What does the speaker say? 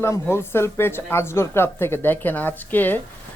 Wholesale page Azgar craft থেকে। দেখেন আজকে